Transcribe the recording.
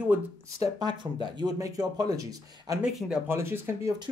You would step back from that. You would make your apologies. And making the apologies can be of two